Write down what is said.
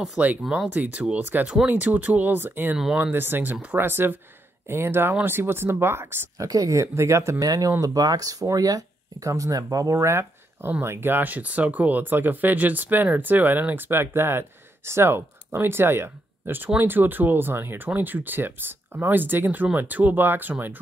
Snowflake Multitool. It's got 22 tools in one. This thing's impressive, and I want to see what's in the box. Okay, they got the manual in the box for you. It comes in that bubble wrap. Oh my gosh, it's so cool. It's like a fidget spinner, too. I didn't expect that. So, let me tell you, there's 22 tools on here, 22 tips. I'm always digging through my toolbox or my